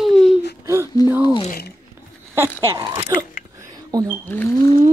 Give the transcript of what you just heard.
No. Oh no.